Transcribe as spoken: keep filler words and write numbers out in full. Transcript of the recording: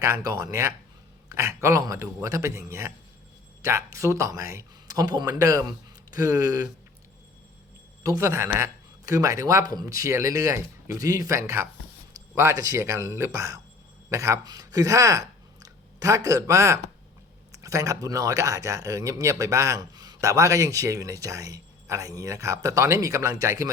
การณ์ก่อนเนี้ย อ่ะก็ลองมาดูว่าถ้าเป็นอย่างเงี้ย จะสู้ต่อไหมของผมเหมือนเดิมคือ ทุกสถานะ คือหมายถึงว่าผมเชียร์เรื่อยๆ อยู่ที่แฟนคลับ ว่าจะเชียร์กันหรือเปล่า นะครับ คือถ้า ถ้าเกิดว่า แฟนคลับดูน้อยก็อาจจะเออเงียบๆไปบ้าง แต่ว่าก็ยังเชียร์อยู่ในใจอะไรอย่างนี้นะครับ แต่ตอนนี้มีกำลังใจขึ้นมา